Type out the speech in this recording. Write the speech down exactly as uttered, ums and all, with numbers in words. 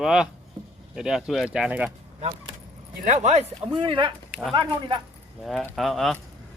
วะเดี๋ยวเดี๋ยวช่วยอาจารย์ให้ก่อน กินแล้วไว้เอามือนี่ละบ้านเฮานี่ละ นะเอาเอา